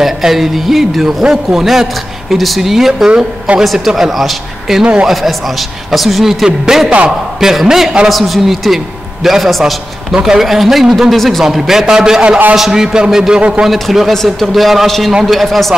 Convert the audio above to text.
Elle est liée de reconnaître et de se lier au récepteur LH et non au FSH. La sous-unité bêta permet à la sous-unité de FSH. Donc là, il nous donne des exemples. Bêta de LH lui permet de reconnaître le récepteur de LH et non de FSH.